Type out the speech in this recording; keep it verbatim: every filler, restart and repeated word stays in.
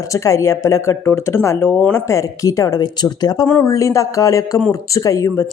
കുറച്ച് കരിവേപ്പിലൊക്കെ ഇട്ട് കൊടുത്തിട്ട് നല്ലോണം പെരക്കിയിട്ട് അവിടെ വെച്ച് കൊടുത്ത്. അപ്പോൾ നമ്മൾ ഉള്ളിയും തക്കാളിയൊക്കെ മുറിച്ച് കഴിയുമ്പോൾ.